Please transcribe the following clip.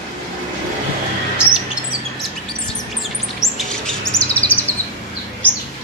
(no speech)